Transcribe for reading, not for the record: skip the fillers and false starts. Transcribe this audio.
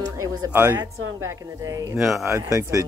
It was a bad song back in the day. No, I think they